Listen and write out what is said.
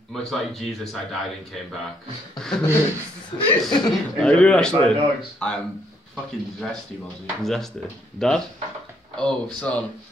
Much like Jesus, I died and came back. How you doing, Ashley? I'm fucking zesty, Mozzie. Zesty. Dad? Oh, son.